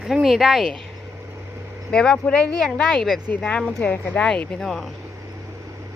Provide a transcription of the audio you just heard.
ทางนี้ได้ แบบว่าผู้ใดเลี้ยงได้แบบซี้นะ บางเทื่อก็ได้พี่น้อง